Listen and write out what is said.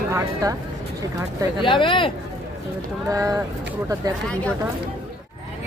ঘাটটা, সেই ঘাটটা এখানে। এবার তোমরা পুরোটা দেখো ভিডিওটা।